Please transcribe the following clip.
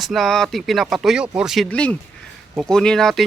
Na ating pinapatuyo for seedling. Kukunin natin.